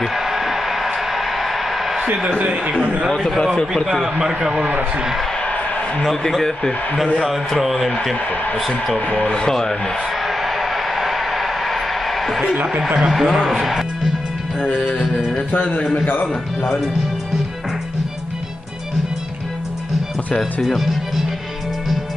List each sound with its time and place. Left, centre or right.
0.0 s a sound: centre
2.8 s a man's voice: right
3.1 s speech: centre
4.0 s a man's voice: right
7.2 s speech: centre
9.0 s speech: left
9.3 s speech: centre
10.2 s a sound: centre
12.8 s speech: centre
15.6 s speech: left
15.9 s a man's voice: left
20.6 s speech: centre